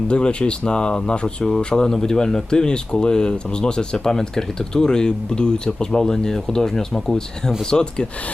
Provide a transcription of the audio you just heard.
Дивлячись на нашу цю шалену будівельну активність, коли там зносяться пам'ятки архітектури і будуються позбавлені художнього смаку ці висотки.